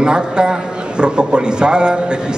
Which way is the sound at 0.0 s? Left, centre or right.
Right.